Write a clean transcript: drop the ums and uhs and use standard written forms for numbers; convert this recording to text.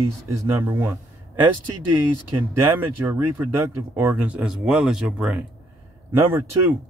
Is number one. STDs can damage your reproductive organs as well as your brain. Number two,